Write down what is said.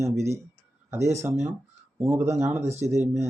விதி. அதே சமயம் உனக்கு தான் ஞான திருஷ்டி தெரியுமே.